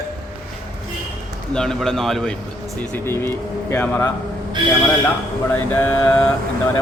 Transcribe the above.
ഇതാണ് ഇവിടെ 4 pipe. CCTV camera അല്ല, ഇവിടെ അതിന്റെ എന്താ പറയുക.